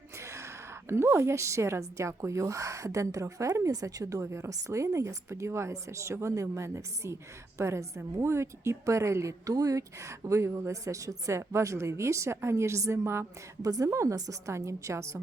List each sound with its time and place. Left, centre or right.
0.2 s a woman's voice: right
13.6 s a woman's voice: right